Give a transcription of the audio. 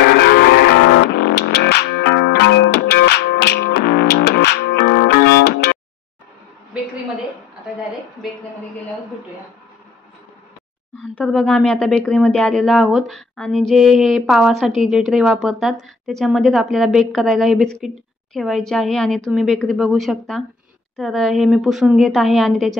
बेकरीमध्ये. आता डायरेक्ट बेकरीमध्ये गेल्यावर भेटूया. तर बघा, आम्ही आता बेकरीमध्ये आलेलो आहोत आणि जे हे पावासाठी जे ट्रे वापरतात त्याच्यामध्येच आपल्याला बेक करायला हे बिस्किट ठेवायचे आहे आणि तुम्ही बेकरी बघू शकता. तर हे मी पुसून घेत आहे आणि त्याच्या.